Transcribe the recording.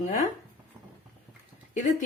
இது.